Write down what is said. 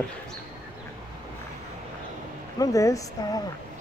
¿Dónde está?